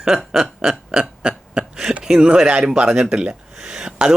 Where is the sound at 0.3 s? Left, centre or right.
Centre.